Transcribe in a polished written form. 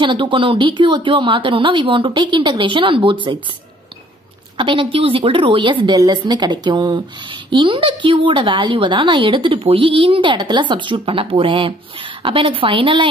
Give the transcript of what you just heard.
தூக்கணும், dq Q மாத்தணும்னா we want to take integration on both sides. அப்ப எனக்கு Q is equal to rho S del S னு கிடைக்கும். இந்த Q ஓட வேல்யூவை தான் நான் எடுத்துட்டு போய் இந்த இடத்துல சப்ஸ்டியூட் பண்ண போறேன். அப்ப எனக்கு ஃபைனலா.